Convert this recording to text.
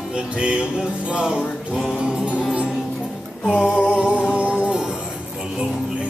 The tale the flower told. Oh, I'm a lonely.